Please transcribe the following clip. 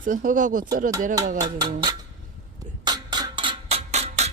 흙하고 썰어 내려가 가지고.